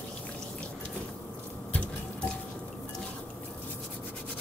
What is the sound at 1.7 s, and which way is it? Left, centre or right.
Sink, centre.